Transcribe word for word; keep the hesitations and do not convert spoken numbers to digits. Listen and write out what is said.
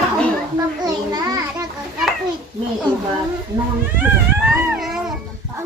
กับเอ่ยนะแล้วก็กับเอ่ย แม่ตัวนอน